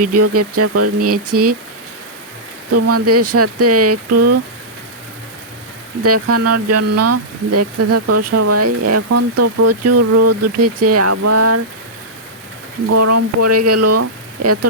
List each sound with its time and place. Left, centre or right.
0.0 s speech: right
2.7 s speech: right
6.0 s speech: right
12.9 s speech: right